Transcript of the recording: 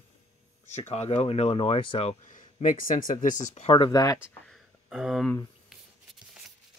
Chicago and Illinois, so makes sense that this is part of that.